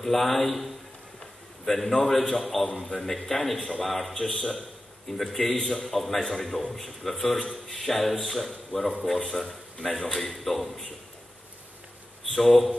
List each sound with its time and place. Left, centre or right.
0.0 s speech: centre
1.7 s a man's voice: centre
12.3 s speech: centre